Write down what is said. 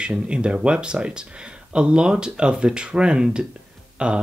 In their websites. A lot of the trend.